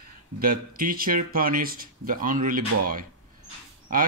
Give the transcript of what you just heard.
The teacher punished the unruly boy.